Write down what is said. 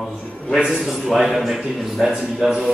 Resistant to ivermectin and benzimidazole.